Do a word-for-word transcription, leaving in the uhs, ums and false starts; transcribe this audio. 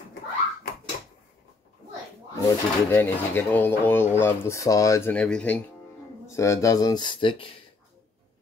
What you do then is you get all the oil all over the sides and everything, so it doesn't stick.